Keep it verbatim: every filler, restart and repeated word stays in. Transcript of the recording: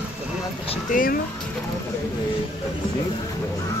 תכשיטים.